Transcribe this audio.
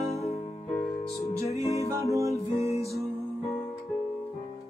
suggerivano al viso.